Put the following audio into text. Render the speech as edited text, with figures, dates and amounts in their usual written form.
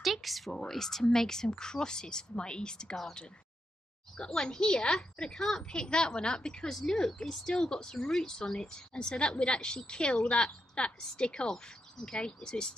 Sticks for is to make some crosses for my Easter garden. Got one here, but I can't pick that one up because look, it's still got some roots on it, and so that would actually kill that stick off. Okay, so it's